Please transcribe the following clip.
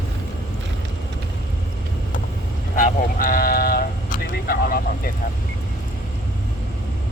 ครับผม ซีรีส์กับอร27ครับ